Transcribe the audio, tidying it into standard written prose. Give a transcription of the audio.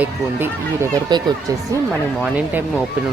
ఉంది. ఈ river bike వచ్చేసి మనకి morning time open.